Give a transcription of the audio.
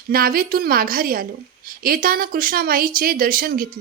नावेतून माघारी आलो. येताना कृष्णामाईचे दर्शन घेतले.